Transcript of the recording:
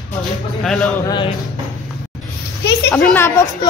Hello, hi. अभी मैं आपको।